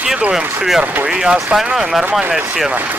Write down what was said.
Скидываем сверху, и остальное нормальное сено.